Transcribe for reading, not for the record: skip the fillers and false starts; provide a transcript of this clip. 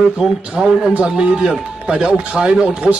Bevölkerung trauen unseren Medien bei der Ukraine und Russland.